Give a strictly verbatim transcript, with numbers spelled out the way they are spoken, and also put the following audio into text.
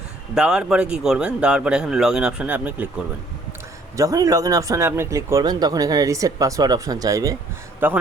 দেওয়ার পরে কি করবেন? দেওয়ার পরে এখানে লগ ইন অপশানে আপনি ক্লিক করবেন। যখনই লগ ইন অপশানে আপনি ক্লিক করবেন, তখন এখানে reset password option চাইবে। তখন।